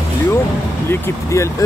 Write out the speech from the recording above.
اليوم l'équipe ديال.